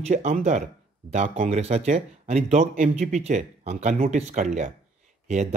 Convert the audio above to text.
आमदार, 10 काँग्रेसाचे आनी 2 MGPचे हांकां नोटीस काडल्या. हे.